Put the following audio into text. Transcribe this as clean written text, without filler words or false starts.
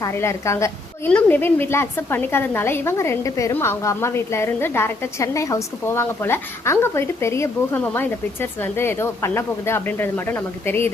சாரியில் இருக்காங்க. இன்னும் நிவின் வீட்டில் அக்செப்ட் பண்ணிக்காததுனால இவங்க ரெண்டு பேரும் அவங்க அம்மா வீட்டில் இருந்து டேரக்டாக சென்னை ஹவுஸ்க்கு போவாங்க போல. அங்கே போயிட்டு பெரிய பூகம்பமாக இந்த பிக்சர்ஸ் வந்து ஏதோ பண்ண போகுது அப்படின்றது மட்டும் நமக்கு தெரியுது.